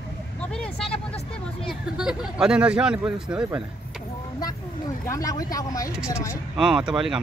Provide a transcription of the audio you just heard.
म फेरि सानो फोन जस्तै बस्छु यहाँ। अझै नजिक अनि पछि है पहिला। घाम लाग्यो है टाउकोमा है। ठिक छ, ठिक छ। अँ, तपाईँले घाम।